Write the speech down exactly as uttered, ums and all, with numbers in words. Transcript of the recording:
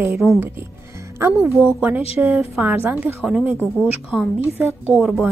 بیرون بودی. اما واکنش فرزند خانم گوگوش کامبیز.